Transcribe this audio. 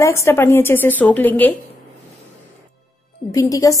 Extra पानी अच्छे से सोख लेंगे। भिंडी का।